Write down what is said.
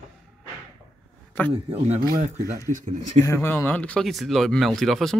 It'll never work with that disconnected. Yeah, well, no, it looks like it's like melted off or something.